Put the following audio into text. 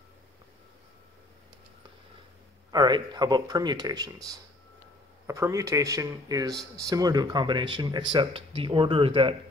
All right, how about permutations? A permutation is similar to a combination, except the order that